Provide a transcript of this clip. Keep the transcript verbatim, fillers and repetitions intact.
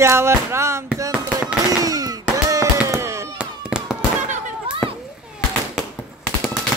सियावर रामचंद्र की जय।